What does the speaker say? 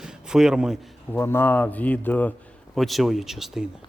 Ферми вона від оцієї частини.